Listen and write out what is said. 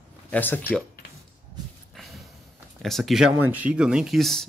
Essa aqui, ó. Essa aqui já é uma antiga, eu nem quis.